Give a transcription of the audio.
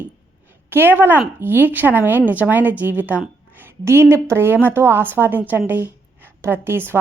కేవలం ఈ క్షణమే నిజమైన జీవితం. దీన్ని ప్రేమతో ఆస్వాదించండి. ప్రతి.